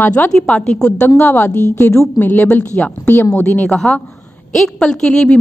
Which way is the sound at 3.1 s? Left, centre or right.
Left.